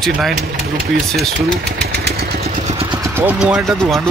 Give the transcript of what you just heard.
69 rupees से शुरू। और मुआइटा।